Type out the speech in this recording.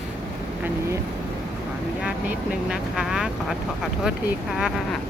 อันนี้ ขออนุญาตนิดนึงนะคะ ขอโทษทีค่ะ